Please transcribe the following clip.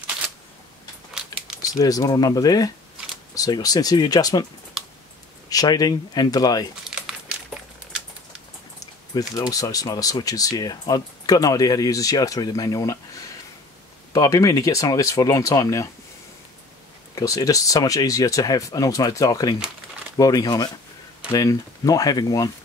So there's the model number there. So you've got sensitivity adjustment, shading and delay, with also some other switches here. I've got no idea how to use this yet. I threw the manual on it. But I've been meaning to get something like this for a long time now, because it's just so much easier to have an automated darkening welding helmet than not having one.